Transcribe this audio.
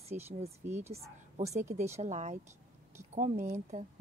Assiste meus vídeos, você que deixa like, que comenta.